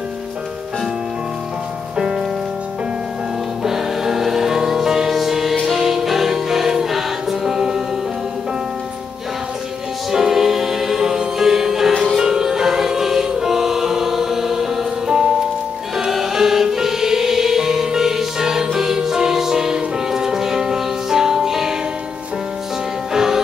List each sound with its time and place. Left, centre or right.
2.0 s music: centre
3.6 s music: centre
10.1 s music: centre
23.1 s music: centre